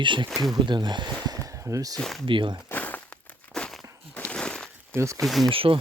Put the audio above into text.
Більше як півгодини. Вже всі побігли. І от скажіть мені, що?